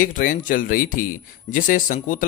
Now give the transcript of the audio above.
एक ट्रेन चल रही थी जिसे संकुतला।